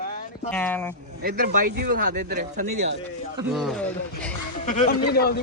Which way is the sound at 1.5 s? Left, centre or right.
Right.